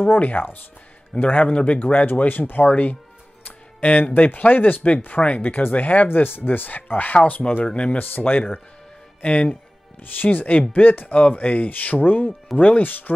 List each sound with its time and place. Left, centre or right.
0.0 s speech: left
1.1 s speech: left
2.7 s speech: left
3.4 s music: left
4.1 s speech: left
5.2 s speech: left
6.1 s speech: left
7.6 s speech: left
8.2 s speech: left
9.2 s speech: left
10.0 s speech: left